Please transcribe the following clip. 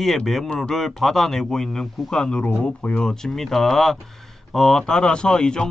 매물을 받아내고 있는 구간으로 보여집니다. 따라서 이